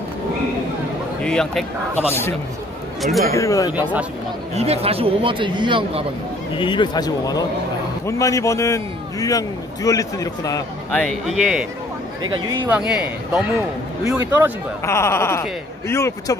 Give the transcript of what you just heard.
유희왕 덱 가방입니다. 얼마야? 245만 원. 245만원짜리 유희왕 가방이야. 이게 245만 원? 돈 많이 버는 유희왕 duelist는 이렇구나. 아니, 이게 내가 유희왕에 너무 의욕이 떨어진 거야. 아, 어떻게? 의욕을 붙여.